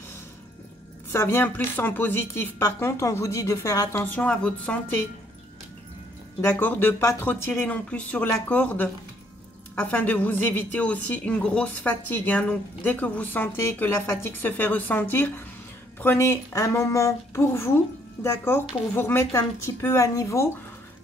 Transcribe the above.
Ça vient plus en positif. Par contre, on vous dit de faire attention à votre santé. D'accord? De ne pas trop tirer non plus sur la corde afin de vous éviter aussi une grosse fatigue. Hein. Donc, dès que vous sentez que la fatigue se fait ressentir, prenez un moment pour vous, d'accord? Pour vous remettre un petit peu à niveau.